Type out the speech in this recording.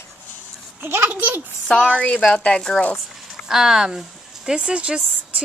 Sorry about that, girls. This is just